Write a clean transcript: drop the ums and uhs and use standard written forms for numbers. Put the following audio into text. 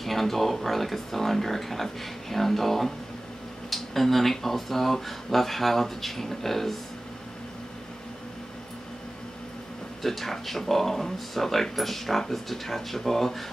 Handle or like a cylinder kind of handle. And then I also love how the chain is detachable. So like the strap is detachable.